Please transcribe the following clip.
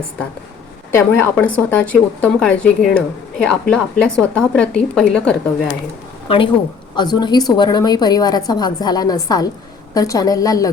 असतात. त्यामुळे आपण स्वतःची उत्तम काळजी घेणं हे आपलं आपल्या स्वतःप्रती पहिलं कर्तव्य आहे. आणि हो, अजूनही सुवर्णमयी परिवाराचा भाग झाला नसाल तर चॅनलला.